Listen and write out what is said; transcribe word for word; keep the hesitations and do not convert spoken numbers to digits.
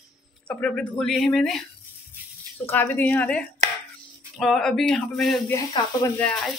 कपड़े वपड़े धो लिए हैं मैंने, सुखा भी दिए हैं आधे। और अभी यहाँ पे मैंने रख दिया है, कापा बन रहा है आज।